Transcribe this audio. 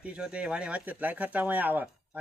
છો તે એવા ને એવા કેટલાય ખર્ચામાં આવે.